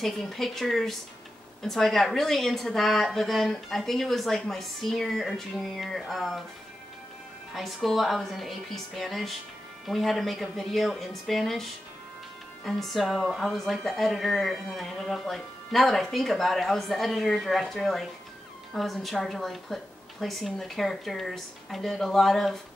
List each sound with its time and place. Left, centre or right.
0.0 s speech: centre
7.5 s speech: centre
12.6 s speech: centre